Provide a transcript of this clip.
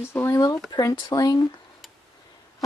There's a little printling.